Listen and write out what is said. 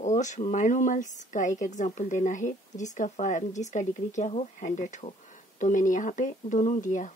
और बाइनोमियल्स का एक एग्जांपल देना है जिसका डिग्री क्या हो, 100 हो। तो मैंने यहाँ पे दोनों दिया।